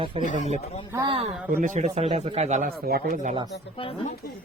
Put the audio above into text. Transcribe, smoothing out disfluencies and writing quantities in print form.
दमले. पूर्ण शेड चढल्याचं काय झालं असतं, वाटोळच झालं असतं.